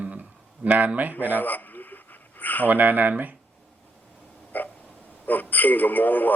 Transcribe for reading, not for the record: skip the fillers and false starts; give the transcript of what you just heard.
นานไหมเวลา ภาวนานานไหม ก็ครึ่งชั่วโมงกว่า